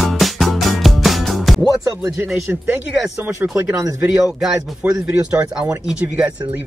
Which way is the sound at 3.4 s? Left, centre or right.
Right.